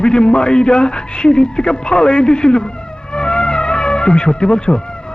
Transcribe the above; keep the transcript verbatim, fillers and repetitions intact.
মাইরা সিঁড়ির থেকে ফালাই দিছিল। তুমি সত্যি বলছো?